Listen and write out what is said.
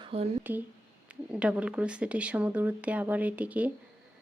এখন ডাবল ক্রোশেটের সমদূরত্বে আবার এটিকে।